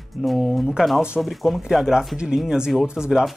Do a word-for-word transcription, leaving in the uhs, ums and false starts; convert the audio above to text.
no, no canal sobre como criar gráfico de linhas e outros gráficos.